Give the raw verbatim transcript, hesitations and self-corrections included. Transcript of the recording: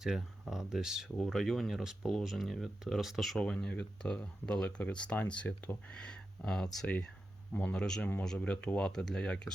А десь у районі, розположені від, розташовані від, е, далеко від станції, то цей монорежим може врятувати для якісного.